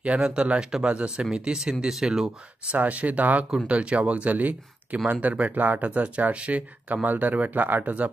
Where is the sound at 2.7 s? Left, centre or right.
Right.